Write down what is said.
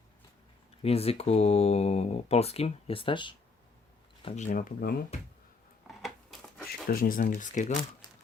W języku polskim jest też, także nie ma problemu. Jeśli ktoś nie z angielskiego.